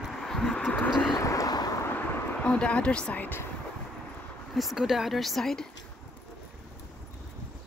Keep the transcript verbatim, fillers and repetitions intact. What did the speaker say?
Need to go there. Oh, the other side. Let's go the other side.